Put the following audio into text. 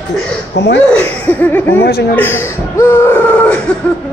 ¿Cómo es? ¿Cómo es, señorita?